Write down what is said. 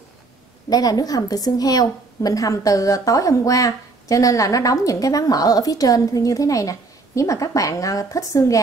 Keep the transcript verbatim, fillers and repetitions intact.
Đây là nước hầm từ xương heo, mình hầm từ tối hôm qua cho nên là nó đóng những cái ván mỡ ở phía trên như thế này nè. Nếu mà các bạn thích xương gà.